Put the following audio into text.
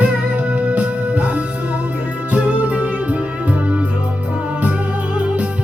맘속에 주님을 영접하라.